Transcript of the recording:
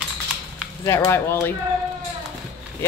Is that right, Wally?